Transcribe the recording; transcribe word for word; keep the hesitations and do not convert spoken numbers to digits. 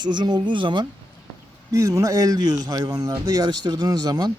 Uzun olduğu zaman biz buna el diyoruz hayvanlarda. Yarıştırdığınız zaman.